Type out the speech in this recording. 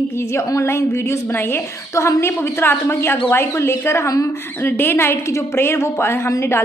कीजिए, online videos बनाइए। तो हमने पवित्र आत्मा की अगुवाई को लेकर हम डे नाइट की जो प्रेयर वो हमने डाली।